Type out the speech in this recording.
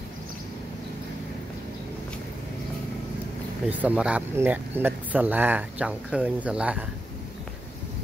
នេះសម្រាប់អ្នកនឹកសាលាចង់ឃើញសាលា។